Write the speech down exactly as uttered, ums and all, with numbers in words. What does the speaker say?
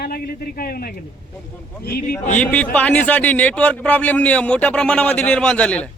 गेले तरी काय नाही गेले. ई पीक पाहणीसाठी नेटवर्क प्रॉब्लेम मोठ्या प्रमाणामध्ये निर्माण झालेला आहे.